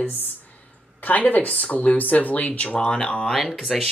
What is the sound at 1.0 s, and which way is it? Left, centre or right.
Speech, left.